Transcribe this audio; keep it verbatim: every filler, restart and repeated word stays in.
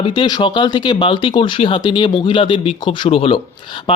দাবিতে সকাল থেকে বালতি কলসি হাতে নিয়ে মহিলাদের বিক্ষোভ শুরু হলো।